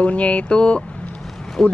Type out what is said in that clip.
Daunnya itu udah.